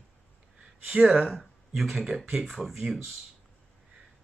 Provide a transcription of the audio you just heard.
Here, you can get paid for views.